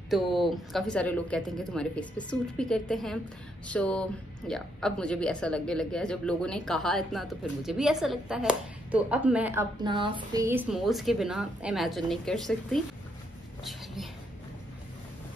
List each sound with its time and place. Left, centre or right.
0.1 s speech: centre